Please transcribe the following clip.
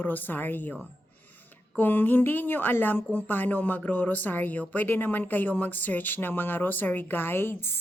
Rosaryo. Kung hindi nyo alam kung paano magro-rosaryo, pwede naman kayo mag-search ng mga rosary guides.